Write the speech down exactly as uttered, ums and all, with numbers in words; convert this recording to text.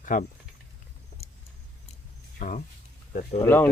ครับ เอา แต่ตัวเลข ลอง